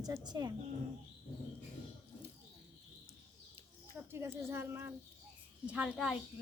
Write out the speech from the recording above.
যাচ্ছে। সব ঠিক আছে, ঝাল মাল। ঝালটা আরেকটু।